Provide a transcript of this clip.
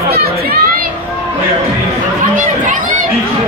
We have teams from Houston, Detroit.